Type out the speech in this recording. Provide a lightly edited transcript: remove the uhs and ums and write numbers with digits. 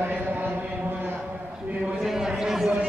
الحاضرين هنا في مجمع.